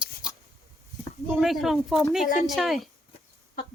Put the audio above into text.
ปลูกในกล่องโฟมนี่ขึ้นฉ่าย